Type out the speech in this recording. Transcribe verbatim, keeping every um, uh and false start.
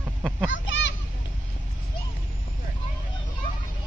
Okay.